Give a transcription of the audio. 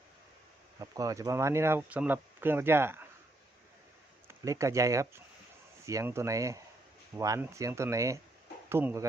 ครับก็จะประมาณนี้นะครับสำหรับเครื่องตัดหญ้า เล็กกับใหญ่ครับ เสียงตัวไหน หวานเสียงตัวไหน ทุ่มกว่ากัน